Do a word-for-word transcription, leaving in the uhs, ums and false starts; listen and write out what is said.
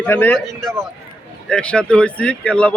এখানে একসাথে হয়েছি কেল্লা।